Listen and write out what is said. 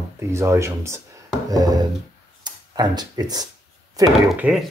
these items, and it's fairly okay.